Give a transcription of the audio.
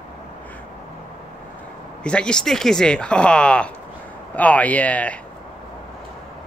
Is that your stick, is it? Oh, yeah.